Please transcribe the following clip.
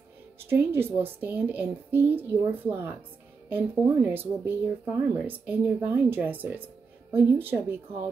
Strangers will stand and feed your flocks, and foreigners will be your farmers and your vine dressers. But you shall be called